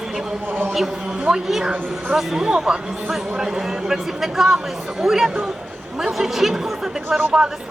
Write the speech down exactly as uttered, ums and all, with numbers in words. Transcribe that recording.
І в моїх розмовах з працівниками, з урядом ми вже чітко задекларували.